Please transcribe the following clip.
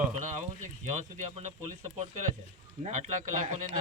પણ આવું છે, જ્યાં સુધી આપણને પોલીસ સપોર્ટ કરે છે આટલા કલાકોની અંદર.